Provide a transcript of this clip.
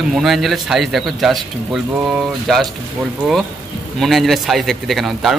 মনো অ্যাঞ্জেলের size দেখো, just বলবো মনো অ্যাঞ্জেলের size দেখতে দেখে নাও, দারুণ।